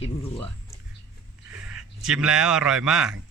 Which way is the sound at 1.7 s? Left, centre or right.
Centre.